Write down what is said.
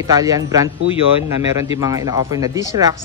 Italian brand po yon na meron din mga ina-offer na dish racks.